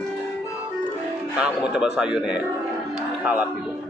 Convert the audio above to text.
Sekarang aku mau coba sayurnya ya, salad gitu.